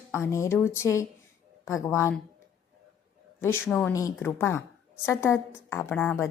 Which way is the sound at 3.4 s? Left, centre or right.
Centre.